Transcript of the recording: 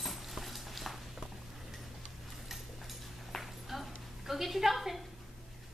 Oh, go get your dolphin.